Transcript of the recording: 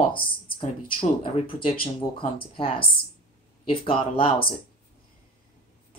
It's going to be true. Every prediction will come to pass if God allows it.